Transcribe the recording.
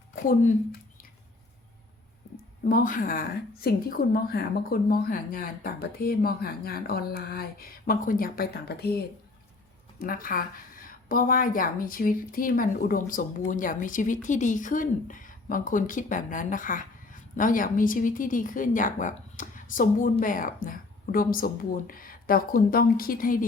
คุณ มองหาสิ่งที่คุณมองหาบางคนมองหางานต่างประเทศ มองหางานออนไลน์ บางคนอยากไปต่างประเทศ นะคะเพราะว่าอยากมีชีวิตที่มันอุดมสมบูรณ์ อยากมีชีวิตที่ดีขึ้น บางคนคิดแบบนั้นนะคะ เราอยากมีชีวิตที่ดีขึ้น อยากแบบสมบูรณ์แบบนะอุดมสมบูรณ์ แต่คุณต้องคิดให้ดี